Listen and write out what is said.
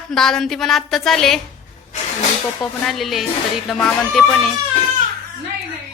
दादा ती पण आत्ताच आले आणि पप्पा पण आलेले, तर इकडं मामा ते पण आहे.